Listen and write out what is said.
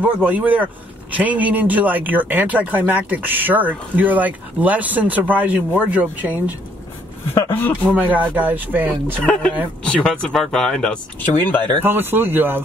Forth while you were there changing into your anticlimactic shirt, your less than surprising wardrobe change. Oh my god, guys, fans. Am I right? She wants to park behind us. Should we invite her? How much food do you have?